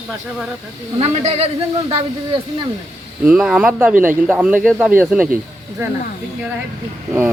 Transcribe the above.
বাসা ভাড়া থাকি। নামে টাকা দিয়েছেন, কোনো দাবি দিবি আছে না? না, আমার দাবি নাই, কিন্তু আপনাকে দাবি আছে নাকি? জানা। ও।